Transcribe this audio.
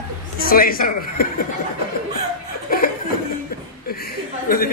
Slasher.